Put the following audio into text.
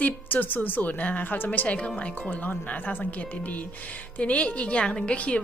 10.00 นะคะ เขาจะไม่ใช้เครื่องหมาย colon นะ ถ้าสังเกตดีๆ ทีนี้อีกอย่างหนึ่งก็คือ